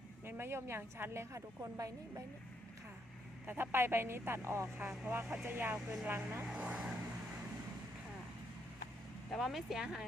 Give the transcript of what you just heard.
เม็ดมะยมอย่างชัดเลยค่ะ ทุกคนใบนี้ใบนี้ค่ะ แต่ถ้าไปใบนี้ตัดออกค่ะ เพราะว่าเขาจะยาวเกินรังเนาะ ค่ะ แต่ว่าไม่เสียหาย